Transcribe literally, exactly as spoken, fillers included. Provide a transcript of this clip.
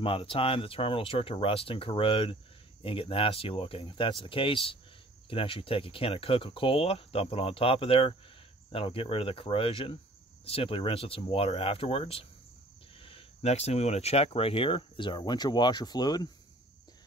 Amount of time, the terminals start to rust and corrode and get nasty looking. If that's the case, you can actually take a can of Coca-Cola, dump it on top of there. That'll get rid of the corrosion. Simply rinse with some water afterwards. Next thing we want to check right here is our windshield washer fluid.